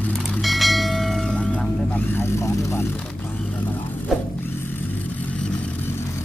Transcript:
ខ្លាំងខ្លាំងទេបាទ ថៃកងទេបាទ វាទៅខ្លាំងតែបាទ។